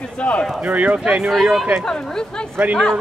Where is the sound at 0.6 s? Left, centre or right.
Right.